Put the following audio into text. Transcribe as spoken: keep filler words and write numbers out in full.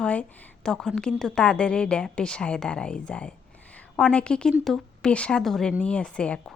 হয় তখন কিন্তু তাদের এটা পেশায় দাঁড়াই যায়। অনেকে কিন্তু পেশা ধরে নিয়েছে এখন।